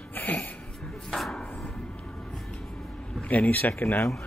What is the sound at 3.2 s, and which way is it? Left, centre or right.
Speech, left.